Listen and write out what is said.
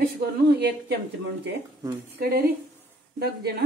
अशें करून एक चमचे म्हणजे कडेरी दोग जाणां.